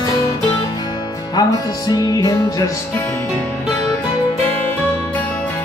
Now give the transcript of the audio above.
I went to see him just today.